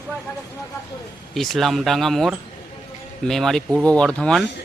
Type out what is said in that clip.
ইসলামডাঙ্গা মোড়, মেমারি, পূর্ব বর্ধমান।